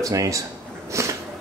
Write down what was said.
That's nice.